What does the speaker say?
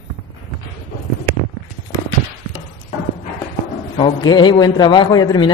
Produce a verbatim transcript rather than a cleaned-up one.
Ok, buen trabajo, ya terminaste.